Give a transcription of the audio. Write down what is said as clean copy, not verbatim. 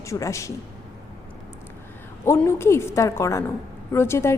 84। অন্যকে ইফতার করানো। রোজাদার।